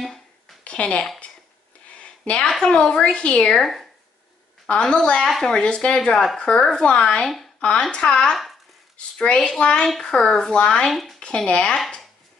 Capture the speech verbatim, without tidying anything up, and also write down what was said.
Connect. Now come over here on the left and we're just going to draw a curved line on top, straight line, curved line, connect.